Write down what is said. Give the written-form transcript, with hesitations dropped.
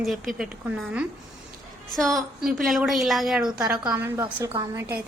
చెప్పి పెట్టుకున్నాను. సో మీ పిల్లలు కూడా ఇలాగే అడుగుతారా? కామెంట్ బాక్స్లో కామెంట్ అయితే.